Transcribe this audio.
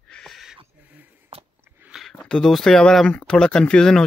तो दोस्तों यहाँ पर हम थोड़ा कंफ्यूजन हो।